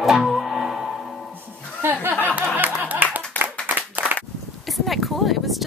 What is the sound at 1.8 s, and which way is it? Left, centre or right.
Clapping, right.